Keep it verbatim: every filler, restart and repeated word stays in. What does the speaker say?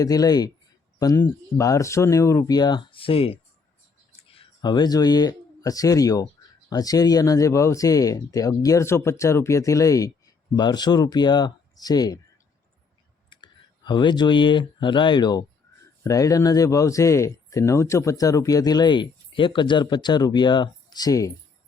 લઈ પં બારસો નેવું રૂપિયા છે. હવે જોઈએ અશેરીઓ. અશેરિયાના જે ભાવ છે તે અગિયારસો પચાસ રૂપિયાથી લઈ બારસો રૂપિયા છે. હવે જોઈએ રાયડો. રાયડાના જે ભાવ છે તે નવસો પચાસ રૂપિયાથી લઈ એક હજાર પચાસ રૂપિયા છે.